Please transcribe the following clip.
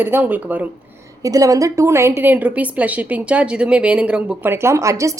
தான் உங்களுக்கு வரும். இதில் வந்து ₹299 plus shipping charge. இதுவுமே வேணுங்கிறவங்க புக் பண்ணிக்கலாம். அட்ஜஸ்ட்.